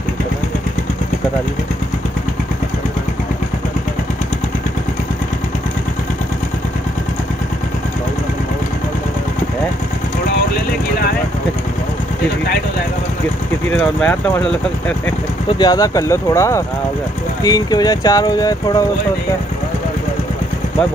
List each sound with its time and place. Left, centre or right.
14.0 s speech: centre
15.4 s speech: centre